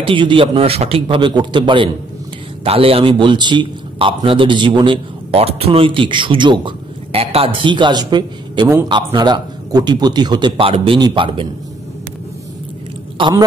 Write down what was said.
যদি আপনারা সঠিকভাবে করতে পারেন, তাহলে আমি বলছি আপনাদের জীবনে অর্থনৈতিক সুযোগ একাধিক আসবে এবং আপনারা কোটিপতি হতে পারবেনই পারবেন। আমরা।